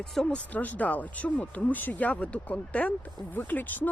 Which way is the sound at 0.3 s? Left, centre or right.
Left.